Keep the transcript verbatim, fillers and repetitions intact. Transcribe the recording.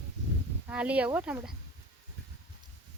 હા, લઈ આવો ઠામડા.